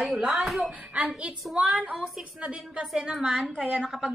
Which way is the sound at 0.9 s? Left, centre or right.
Right.